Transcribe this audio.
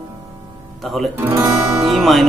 তাহলে E minor.